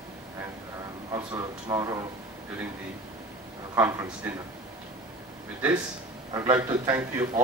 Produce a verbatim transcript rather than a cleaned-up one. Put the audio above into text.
and um, also tomorrow during the uh, conference dinner. With this, I would like to thank you all.